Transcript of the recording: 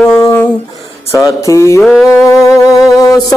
साथियो।